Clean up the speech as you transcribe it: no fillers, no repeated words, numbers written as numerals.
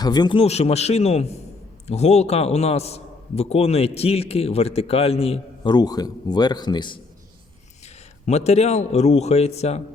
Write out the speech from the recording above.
Ввімкнувши машину, голка у нас виконує тільки вертикальні рухи вверх-вниз. Матеріал рухається.